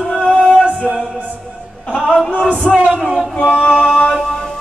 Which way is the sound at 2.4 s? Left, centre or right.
Left.